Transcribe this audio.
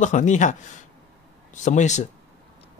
得很厉害，什么意思？